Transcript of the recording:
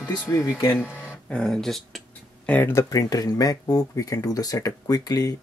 This way we can just add the printer in MacBook, we can do the setup quickly.